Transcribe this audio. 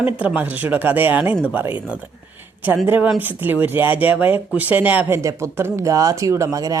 വിശ്വാമിത്ര മഹർഷിയുടെ കഥയാണ് ഇന്ന് പറയുന്നത്. ചന്ദ്രവംശത്തിലെ ഒരു രാജാവായ കുശനാഭന്റെ പുത്രൻ ഗാധിയുടെ മകനാണ്.